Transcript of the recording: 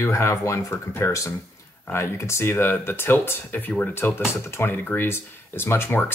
Do have one for comparison. You can see the tilt, if you were to tilt this at the 20 degrees, is much more